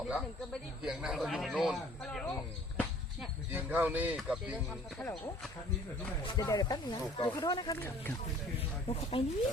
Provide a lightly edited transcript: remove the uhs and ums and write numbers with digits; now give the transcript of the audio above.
แล้ว เถียงนาเราอยู่โน่น ยิงเข้านี่กับยิง ฮัลโหล เดี๋ยวแป๊บนึงนะหนูขอโทษนะคะพี่ หนูขอไปนี่